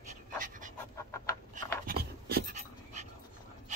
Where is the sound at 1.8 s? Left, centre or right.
Right.